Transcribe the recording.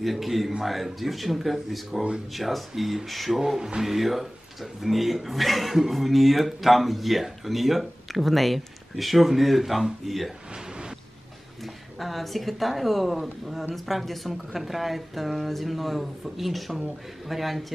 Який має дівчинка військовий час і що в неї там є. В неї В неї. І що в неї там є. Всіх вітаю. Насправді сумка Hardride зі мною в іншому варіанті.